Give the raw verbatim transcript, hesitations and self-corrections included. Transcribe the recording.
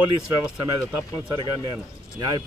Police వ్యవస్థ మీద తప్పనిసరిగా నేను న్యాయ.